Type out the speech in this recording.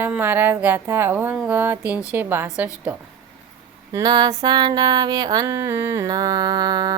महाराज गाथा अभंग 362. न सांडावे अन्न.